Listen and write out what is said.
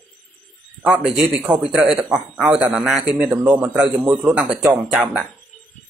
អត់និយាយពីខុសពីត្រូវអីទាំងអស់ ឲ្យតែណានាគេមានទំនោរមិនត្រូវជាមួយខ្លួន តាំងតែចងចើមដាក់។